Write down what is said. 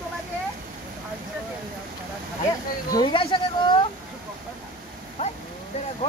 झोइ गाइसकेको।